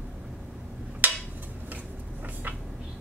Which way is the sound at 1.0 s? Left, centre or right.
Right.